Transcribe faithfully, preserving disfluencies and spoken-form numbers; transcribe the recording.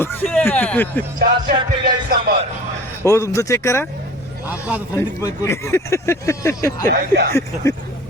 चारशे अठ्ठेचाळीस नंबर. हो, तुमचं चेक करा. ऐका.